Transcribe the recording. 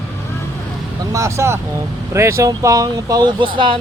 Pangmasa. Oh, presyo pang paubos na.